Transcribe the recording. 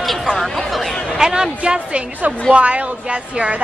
Looking for, hopefully. And I'm guessing, just a wild guess here,